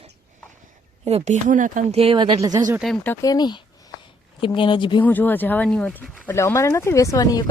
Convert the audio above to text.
એ તો ભેહુંના કામથી આવ્યા હતા, એટલે ઝાઝો ટાઈમ ટકે નહીં, કેમ કે એને હજી ભેહું જોવા જવાની હતી. એટલે અમારે નથી વેસવાની.